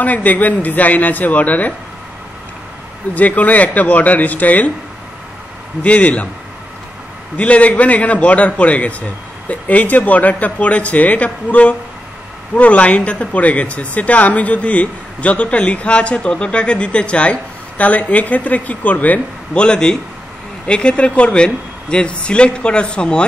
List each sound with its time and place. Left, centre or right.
0.0 s speech: left
3.2 s speech: left
5.8 s speech: left
7.3 s speech: left
19.6 s speech: centre